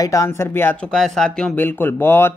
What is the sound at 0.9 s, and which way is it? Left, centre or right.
Speech, centre.